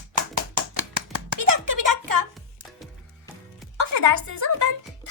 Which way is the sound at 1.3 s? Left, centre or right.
Right.